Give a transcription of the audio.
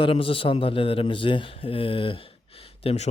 Sandalyelerimizi demiş.